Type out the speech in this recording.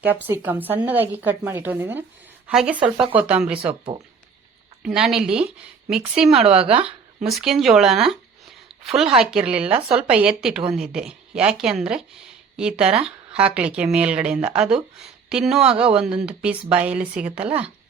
Capsicum ಸಣ್ಣದಾಗಿ cut ಮಾಡಿ ಇಟ್ಕೊಂಡಿದ್ದೀನಿ. ಹಾಗೆ ಸ್ವಲ್ಪ ಕೊತ್ತಂಬರಿ ಸೊಪ್ಪು. ನಾನಿಲ್ಲಿ ಮಿಕ್ಸಿ ಮಾಡುವಾಗ ಮುಸ್ಕಿನ ಜೋಳನ ಫುಲ್ ಹಾಕಿರಲಿಲ್ಲ, ಸ್ವಲ್ಪ ಎತ್ತಿಟ್ಕೊಂಡಿದ್ದೆ. ಯಾಕೆ ಅಂದರೆ ಈ ಥರ ಹಾಕಲಿಕ್ಕೆ ಮೇಲ್ಗಡೆಯಿಂದ ಅದು ತಿನ್ನುವಾಗ ಒಂದೊಂದು ಪೀಸ್ ಬಾಯಲ್ಲಿ ಸಿಗುತ್ತಲ್ಲ.